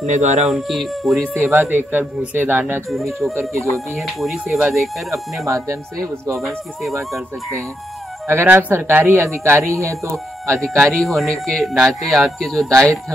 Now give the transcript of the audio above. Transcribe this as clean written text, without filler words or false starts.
अपने द्वारा उनकी पूरी सेवा देकर, भूसे, दाना, चूनी, चोकर की जो भी है पूरी सेवा देकर अपने माध्यम से उस गौवंश की सेवा कर सकते हैं। अगर आप सरकारी अधिकारी हैं तो अधिकारी होने के नाते आपके जो दायित्व।